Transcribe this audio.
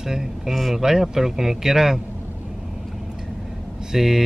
Sé cómo nos vaya, pero como quiera, si.